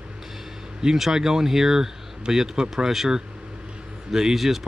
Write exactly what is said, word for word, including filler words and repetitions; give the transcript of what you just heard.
You can try going here, but you have to put pressure. The easiest part.